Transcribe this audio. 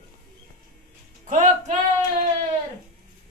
Khokar.